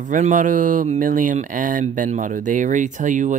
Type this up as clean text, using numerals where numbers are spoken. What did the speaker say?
Ranmaru, Millium, and Benmaru. They already tell you what